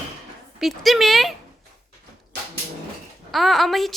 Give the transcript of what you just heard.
Bitti mi? Aa, ama hiç.